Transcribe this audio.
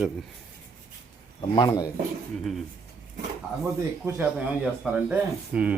బ్రహ్మాండంగా చేయొచ్చు. కాకపోతే ఎక్కువ శాతం ఏం చేస్తారంటే.